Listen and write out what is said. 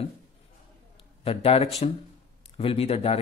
The direction will be the direction.